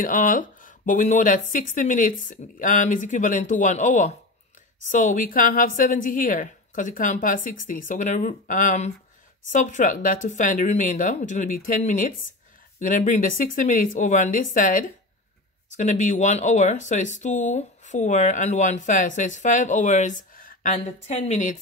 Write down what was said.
In all, but we know that 60 minutes is equivalent to 1 hour. So we can't have 70 here because we can't pass 60. So we're going to subtract that to find the remainder, which is going to be 10 minutes. We're going to bring the 60 minutes over on this side. It's going to be 1 hour. So it's 2, 4, and 1, 5. So it's 5 hours and 10 minutes.